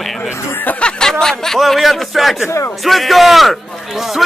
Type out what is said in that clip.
And then Hold on, we got distracted. Swiftcore!